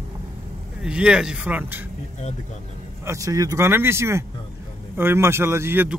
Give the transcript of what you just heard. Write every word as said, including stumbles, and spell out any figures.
ये है जी फ्रंट। ये दुकान। अच्छा, ये दुकानें भी इसी में? हाँ, माशाल्लाह जी, ये।